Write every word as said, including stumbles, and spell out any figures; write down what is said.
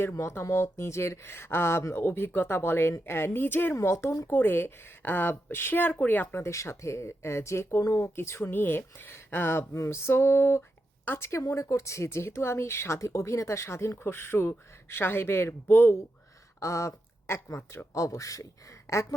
মতামত, নিজের অভিজ্ঞতা বলেন, নিজের মতন করে শেয়ার করি আপনাদের সাথে যে কোনো কিছু নিয়ে। সো আজকে মনে করছি, যেহেতু আমি স্বাধীন অভিনেতা স্বাধীন খসরু সাহেবের বউ, একমাত্র, অবশ্যই একমাত্র।